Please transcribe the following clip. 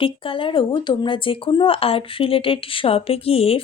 কালারও তোমরা যে কোনো আর্ট রিলেটেড শপে গিয়ে।